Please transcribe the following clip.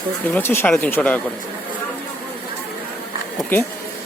এগুলো হচ্ছে 350 টাকা করে। ওকে।